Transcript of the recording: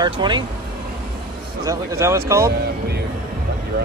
R20? Is that what it's called? Yeah, I believe.